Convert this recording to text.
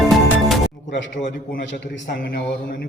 राष्ट्रवादी कोणाच्या तरी सांगण्यावरून आणि.